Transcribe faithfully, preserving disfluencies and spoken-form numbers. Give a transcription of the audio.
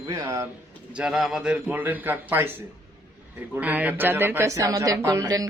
আর যারা আমাদের golden card পাইছে, এই গোল্ডেন কার্ডটা আর যাদের কাছে আমাদের গোল্ডেন।